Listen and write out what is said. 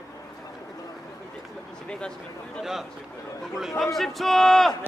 집에 가시면 꿀잠 주무실 거예요. 30초.